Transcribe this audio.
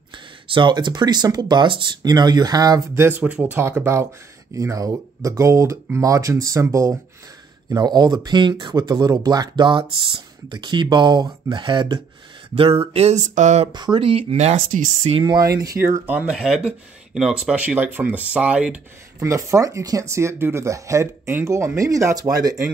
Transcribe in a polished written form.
So it's a pretty simple bust. You know, you have this, which we'll talk about, you know, the gold Majin symbol, you know, all the pink with the little black dots, the key ball, and the head. There is a pretty nasty seam line here on the head, you know, especially like from the side. From the front, you can't see it due to the head angle, and maybe that's why the angle